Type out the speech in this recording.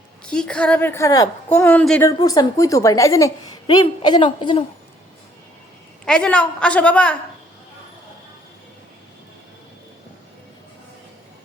কি খারাপের খারাপ, কোন যেটার পড়ছে আমি কইতেও পারি না। এই যে নে, রিম, এই যে নাও, এই যে নাও, এই যে নাও, আসো বাবা।